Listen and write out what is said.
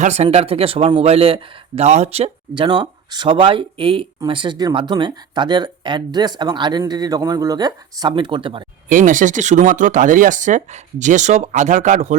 আধার centre থেকে সবার মোবাইলে দেওয়া হচ্ছে, যেন সবাই এই মেসেজটির মাধ্যমে তাদের অ্যাড্রেস এবং আইডেন্টিটি ডকুমেন্টগুলোকে সাবমিট করতে পারে। এই মেসেজটি শুধুমাত্র তাদেরই আসছে যেসব আধার কার্ড।